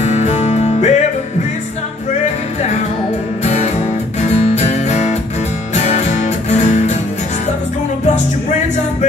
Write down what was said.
Baby, please stop breaking down. Stuff is gonna bust your brains out, baby.